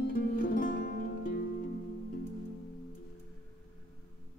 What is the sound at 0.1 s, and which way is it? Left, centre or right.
Music, left.